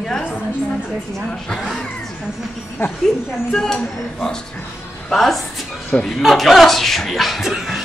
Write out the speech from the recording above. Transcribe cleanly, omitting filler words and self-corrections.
Passt. Passt. Ich glaube, es ist schwer.